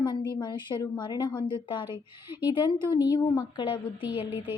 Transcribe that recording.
ಮಂದಿ ಮನುಷ್ಯರು ಮರಣ ಹೊಂದುತ್ತಾರೆ. ಇದಂತೂ ನೀವು ಮಕ್ಕಳ ಬುದ್ಧಿಯಲ್ಲಿದೆ.